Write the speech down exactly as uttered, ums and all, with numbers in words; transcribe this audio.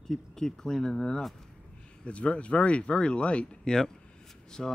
Keep, keep cleaning it up. It's very, it's very, very light. Yep. So.